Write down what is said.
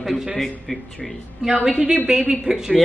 Pictures. Pig pictures. No, we could do baby pictures.